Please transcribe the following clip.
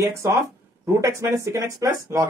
X of root x minus secant x plus log.